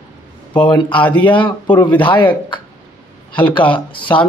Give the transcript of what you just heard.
पवन आदिया, पूर्व विधायक हल्का।